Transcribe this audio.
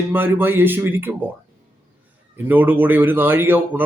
ശിഷ്യന്മാരുമായി യേശു ഇരിക്കുമ്പോൾ എന്നോടുകൂടെ ഒരു നാഴിക.